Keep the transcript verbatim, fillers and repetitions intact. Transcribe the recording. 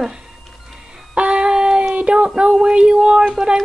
I don't know where you are, but I